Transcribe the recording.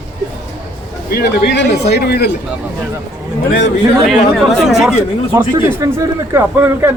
വീഴല്ലേ, വീഴല്ലേ, side വീഴല്ലേ. നിങ്ങൾ കുറച്ച് distance ചെയ്ത് നിൽക്കുക. അപ്പൊ നിങ്ങൾക്ക്.